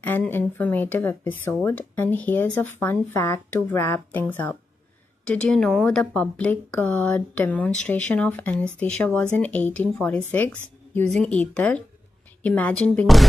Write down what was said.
And informative episode. And here's a fun fact to wrap things up. Did you know the public demonstration of anesthesia was in 1846 using ether? Imagine being a